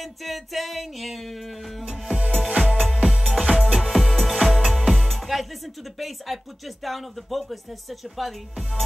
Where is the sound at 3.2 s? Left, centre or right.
Centre.